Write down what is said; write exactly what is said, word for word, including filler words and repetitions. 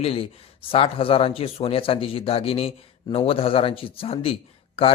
साठ हजारांचे सोन्या चांदीचे दागिने, नव्वद हजारांची चांदी, कार.